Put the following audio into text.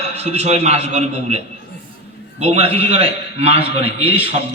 শুধু সবাই মাস গণে বউরা, বৌমারা কি কি করে? মাস গণে। এই।